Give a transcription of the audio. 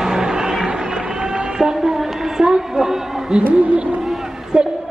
3番サード井上。